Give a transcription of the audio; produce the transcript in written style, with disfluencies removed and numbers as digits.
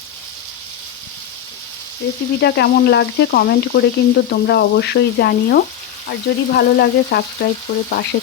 রেসিপিটা কেমন লাগছে কমেন্ট করে কিন্তু তোমরা অবশ্যই জানিও, আর যদি ভালো লাগে সাবস্ক্রাইব করে পাশে।